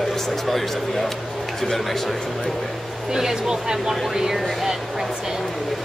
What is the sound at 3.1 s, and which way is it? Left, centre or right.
Speech, right.